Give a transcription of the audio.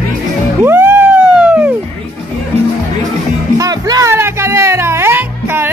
¡Afloja la cadera, ¿eh?